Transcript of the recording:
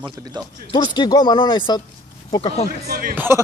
Možda bi dao. Turski golman onaj sa Pocahontas.